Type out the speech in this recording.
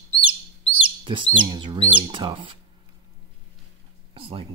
This thing is really tough. It's like